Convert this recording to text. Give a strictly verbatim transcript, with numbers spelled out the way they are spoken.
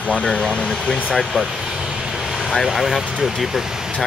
Wandering around on the queen side, but I, I would have to do a deeper.